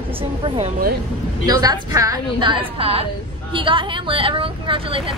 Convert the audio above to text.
Sing for Hamlet. No, that's Pat. I mean, that is Pat. He got Hamlet. Everyone congratulate him.